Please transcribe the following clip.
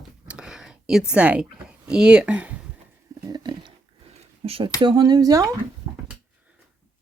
І цей. І ну що, цього не взяв?